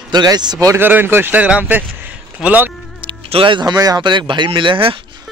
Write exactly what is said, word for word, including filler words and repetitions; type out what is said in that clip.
तो guys support करो इनको इंस्टाग्राम पे व्लॉग। तो गाइस हमें यहाँ पर एक भाई मिले हैं।